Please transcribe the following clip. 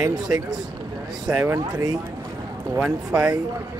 967315.